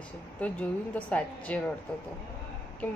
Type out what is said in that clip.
છે. તો જોયું ને તો સાચે રડતો હતો કે.